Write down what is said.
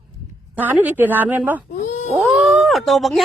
ฐานนี่ดิติฐานแม่นบ่โอ้โตบักใหญ่